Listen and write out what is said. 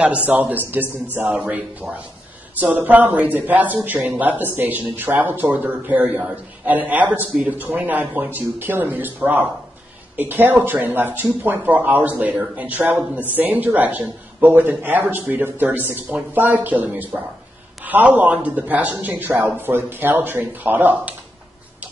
How to solve this distance rate problem. So the problem reads, a passenger train left the station and traveled toward the repair yard at an average speed of 29.2 kilometers per hour. A cattle train left 2.4 hours later and traveled in the same direction, but with an average speed of 36.5 kilometers per hour. How long did the passenger train travel before the cattle train caught up?